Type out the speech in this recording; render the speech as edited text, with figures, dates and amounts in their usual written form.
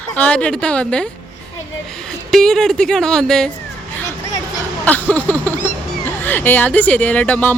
ആരുടെ അടുത്താ വന്നേ? ടീയുടെ അടുത്തേക്കാണോ വന്നേ? ഏ, അത് ശരിയല്ല കേട്ടോ.